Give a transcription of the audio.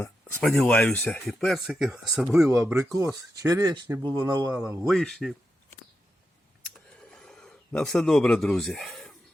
Сподіваюся, і персики, особливо абрикос, черешні було навалом, вишні. На все добре, друзі.